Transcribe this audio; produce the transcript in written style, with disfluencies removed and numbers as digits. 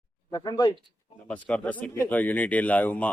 નમસ્કાર દર્શક મિત્રો, યુનિટી લાઈવમાં.